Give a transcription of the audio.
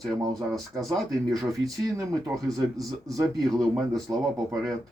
Це я мав зараз сказати, між офіційними, трохи забігли в мене слова поперед.